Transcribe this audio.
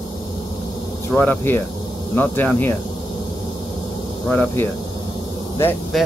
It's right up here, not down here. Right up here. That